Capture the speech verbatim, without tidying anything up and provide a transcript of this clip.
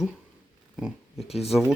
О, якийсь завод.